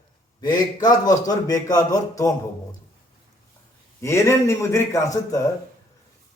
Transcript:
ಬೇಕಾದ ವಸ್ತುವನ್ನು ಬೇಕಾದವ್ರು ತೊಗೊಂಡು ಹೋಗ್ಬೋದು. ಏನೇನು ನಿಮ್ಮ ಎದುರಿಗೆ ಕಾಣಿಸುತ್ತೆ.